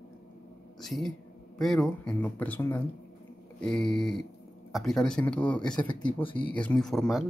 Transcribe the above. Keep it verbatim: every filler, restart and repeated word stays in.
Sí, pero en lo personal, eh, aplicar ese método es efectivo, sí, es muy formal.